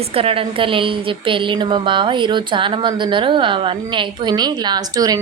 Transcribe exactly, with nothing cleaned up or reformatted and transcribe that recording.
తీసుకురావడానికి అని చెప్పి వెళ్ళిండు మా బావ. ఈరోజు చాలా మంది ఉన్నారు, అవన్నీ అయిపోయినాయి. లాస్ట్ రెండు.